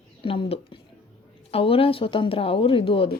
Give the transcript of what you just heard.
ನಮ್ಮದು. ಅವರ ಸ್ವತಂತ್ರ, ಅವ್ರ ಇದು ಅದು.